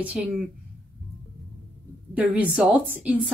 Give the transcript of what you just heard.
Getting the results in